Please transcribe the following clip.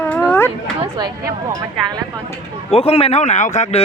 ดูสิ สวยๆ เนี่ยหมอกมันจางแล้วตอนที่ โอ้ย คงแม่นเฮาหนาวคักเด้